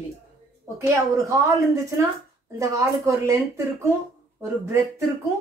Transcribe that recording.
Okay, ஒரு hall இருந்துச்சுன்னா அந்த ஹாலுக்கு ஒரு லென்த் இருக்கும், ஒரு பிரெத் இருக்கும்.